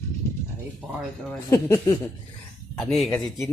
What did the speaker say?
ไอ้ปอยตัว อันนี้ก็สิกิน